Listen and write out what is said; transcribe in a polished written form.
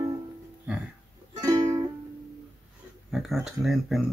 แล้วก็จะเล่นเป็น